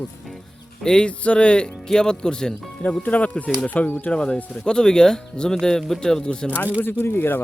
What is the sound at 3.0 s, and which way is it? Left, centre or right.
Speech, left.